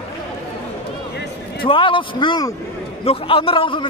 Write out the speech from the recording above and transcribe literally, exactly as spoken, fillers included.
twaalf nul. Nog anderhalve minuut.